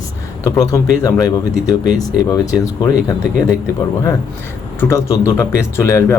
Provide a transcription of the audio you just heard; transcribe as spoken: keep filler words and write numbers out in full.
তো প্রথম পেজ আমরা এভাবে, দ্বিতীয় পেজ এভাবে চেঞ্জ করে এখান থেকে দেখতে পারবো। হ্যাঁ, টোটাল চোদ্দোটা পেজ চলে আসবে।